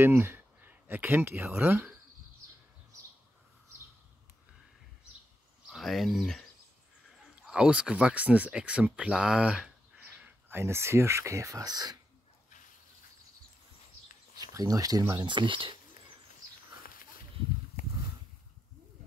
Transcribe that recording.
Den erkennt ihr, oder? Ein ausgewachsenes Exemplar eines Hirschkäfers. Ich bringe euch den mal ins Licht.